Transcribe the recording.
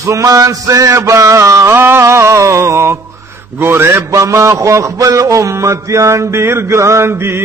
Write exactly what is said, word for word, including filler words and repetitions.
عثمان صاحب، ګوره پما خو خپل امتیان ډیر ګران دي.